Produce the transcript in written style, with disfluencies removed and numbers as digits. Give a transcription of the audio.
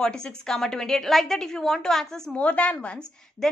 46 comma 28, like that. If you want to access more than once, then